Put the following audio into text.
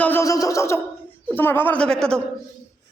যাও যাও যাও যাও যাও যাও, তোমার বাবার দেবো একটা দাও।